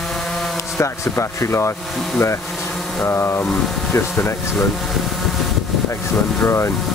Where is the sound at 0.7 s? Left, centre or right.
Left.